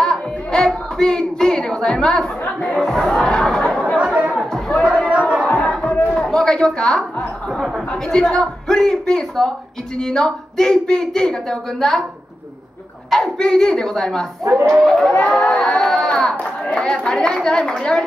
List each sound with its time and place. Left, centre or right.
0.0 s music: centre
2.7 s chatter: centre
3.9 s chatter: right
4.9 s a sound: right
5.6 s crowd: centre
5.9 s a sound: left
6.2 s a woman's voice: centre
7.2 s music: centre
7.9 s a woman's voice: centre
13.4 s a woman's voice: centre
14.5 s speech: right
14.8 s speech: centre
15.4 s a sound: left
16.7 s a woman's voice: centre